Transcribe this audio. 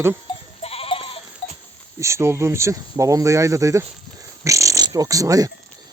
İşte olduğum için babam da yayladaydı. O kızım hadi.